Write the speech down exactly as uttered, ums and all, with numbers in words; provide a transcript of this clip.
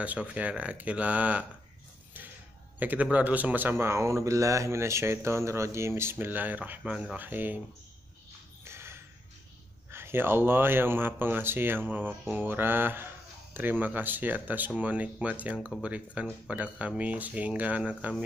Sofia Akila. Ya, kita berdoa dulu sama-sama. A'udzubillahi minasyaitonirrajim. Bismillahirrahmanirrahim. Ya Allah yang Maha Pengasih, yang Maha Pemurah, terima kasih atas semua nikmat yang Kau berikan kepada kami sehingga anak kami.